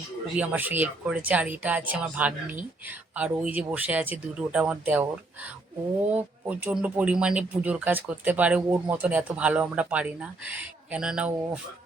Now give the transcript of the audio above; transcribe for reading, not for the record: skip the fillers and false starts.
খুবই আমার সঙ্গে হেল্প করেছে। আর এটা আছে আমার ভাগ্নি, আর ওই যে বসে আছে দুটো, ওটা আমার দেওর। ও প্রচণ্ড পরিমাণে পুজোর কাজ করতে পারে, ওর মতন এত ভালো আমরা পারি না, কেননা ও।